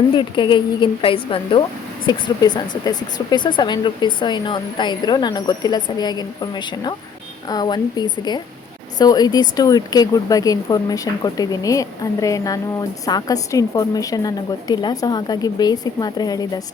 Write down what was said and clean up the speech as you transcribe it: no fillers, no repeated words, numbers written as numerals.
ಒಂದು ಇಟ್ಟಿಗೆಗೆ ಈಗಿನ ಪ್ರೈಸ್ ಬಂದು 6 ರುಪೀಸ್ ಅನಿಸುತ್ತೆ. 6 ರುಪೀಸು, 7 ರುಪೀಸು ಏನೋ ಅಂತ ಇದ್ದರು. ನನಗೆ ಗೊತ್ತಿಲ್ಲ ಸರಿಯಾಗಿ ಇನ್ಫಾರ್ಮೇಷನ್ನು ಒಂದು ಪೀಸ್ಗೆ. ಸೊ ಇದಿಷ್ಟು ಇಟ್ಟಿಗೆ ಗೂಡು ಬಗ್ಗೆ ಇನ್ಫಾರ್ಮೇಷನ್ ಕೊಟ್ಟಿದ್ದೀನಿ. ಅಂದರೆ ನಾನು ಸಾಕಷ್ಟು ಇನ್ಫಾರ್ಮೇಷನ್ ನನಗೆ ಗೊತ್ತಿಲ್ಲ. ಸೊ ಹಾಗಾಗಿ ಬೇಸಿಕ್ ಮಾತ್ರ ಹೇಳಿದಷ್ಟೇ.